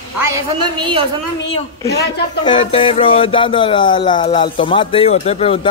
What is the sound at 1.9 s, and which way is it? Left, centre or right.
Speech, left.